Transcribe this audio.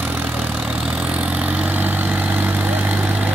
(no speech)